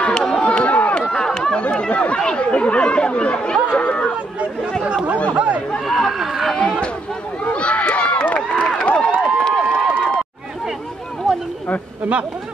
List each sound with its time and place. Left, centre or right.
0.1 s a sound: centre
0.4 s chatter: left
1.1 s chatter: centre
1.6 s chatter: left
2.3 s speech: left
3.7 s chatter: left
4.8 s chatter: right
5.9 s chatter: centre
7.5 s crowd: left
8.4 s run: left
8.9 s a sound: left